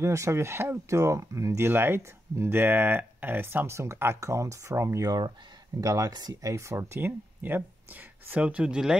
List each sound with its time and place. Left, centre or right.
0.0 s speech: right
1.7 s speech: right
5.8 s speech: right
6.8 s speech: right; by 8.9 s centre